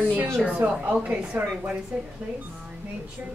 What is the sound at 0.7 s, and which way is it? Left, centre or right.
A woman's voice, centre.